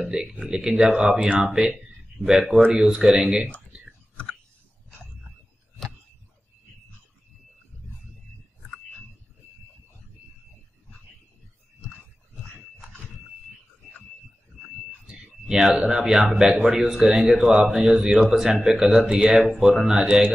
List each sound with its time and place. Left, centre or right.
0.0 s speech: centre
1.7 s a sound: centre
2.9 s speech: centre
15.0 s speech: centre